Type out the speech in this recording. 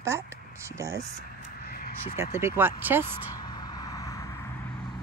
Back. She does. She's got the big white chest.